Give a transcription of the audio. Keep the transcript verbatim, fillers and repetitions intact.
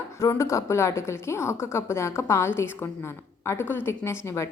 రెండు కప్పుల అటుకులకి ఒక కప్పు దాకా పాలు తీసుకుంటున్నాను. అటుకుల థిక్నెస్ని బట్టి.